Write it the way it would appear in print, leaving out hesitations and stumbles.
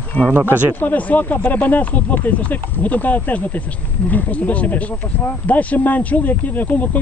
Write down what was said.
Ну, кажіть. Наступна висока, Бребенескул 2000, Гутенберг теж 2000, ну він просто вище. Далі Менчул, в якому.